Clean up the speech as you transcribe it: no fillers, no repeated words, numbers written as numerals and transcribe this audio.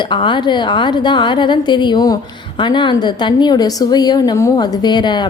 ஆறு தான், ஆறாக தான் தெரியும், ஆனால் அந்த தண்ணியோட சுவையோ என்னமோ அது வேற.